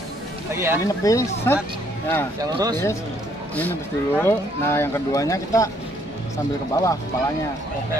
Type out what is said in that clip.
Lagi ya. Ini nepis, set. Nah, yang lurus. Nepis. Ini nepis dulu. Nah, yang keduanya kita sambil ke bawah kepalanya. Oke.